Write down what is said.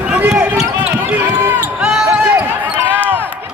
Go get it! Go get it!